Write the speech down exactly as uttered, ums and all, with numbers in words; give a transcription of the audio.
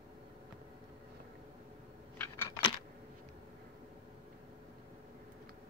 (no speech)